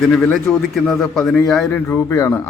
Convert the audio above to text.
ഇതിന് വില ചോദിക്കുന്നത് 15,000 രൂപയാണ്.